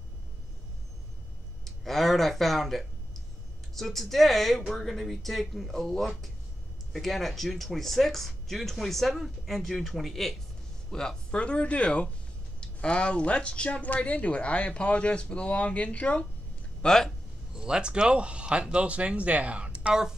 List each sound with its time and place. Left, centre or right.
1.6 s speech: centre; by 16.3 s left
16.8 s speech: centre
17.6 s speech: centre